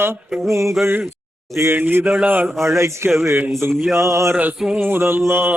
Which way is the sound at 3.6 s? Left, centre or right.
Right.